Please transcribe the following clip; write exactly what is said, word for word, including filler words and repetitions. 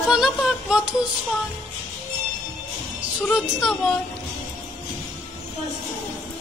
Kafana bak, vatos var. Suratı da var.